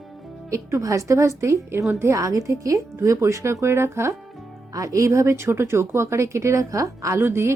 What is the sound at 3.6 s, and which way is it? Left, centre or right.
Speech, right.